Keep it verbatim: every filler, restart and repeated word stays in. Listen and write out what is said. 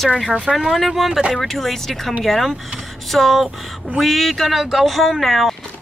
And her friend wanted one, but they were too lazy to come get them. So we gonna go home now.